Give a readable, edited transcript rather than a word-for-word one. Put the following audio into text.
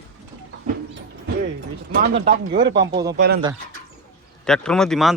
ए, याच्यात मांजन टाकून घेऊ रे पंप पहिल्यांदा ट्रॅक्टरमध्ये.